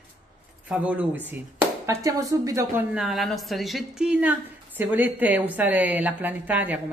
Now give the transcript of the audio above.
Favolosi. Partiamo subito con la nostra ricettina. Se volete usare la planetaria, come